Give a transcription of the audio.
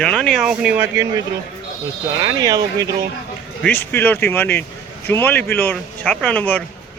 ચણાની આવકની વાત કરીએ મિત્રો, તો ચણાની આવક મિત્રો 20 પિલોરથી માંડી 44 પિલોર, છાપરા નંબર.